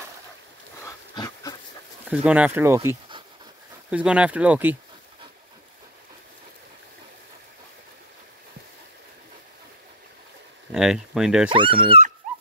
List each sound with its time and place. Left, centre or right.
0.8 s dog: centre
2.0 s speech: centre
3.9 s speech: centre
10.7 s speech: centre
11.5 s speech: right